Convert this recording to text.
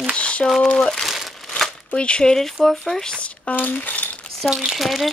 Show what we traded for first. So we traded.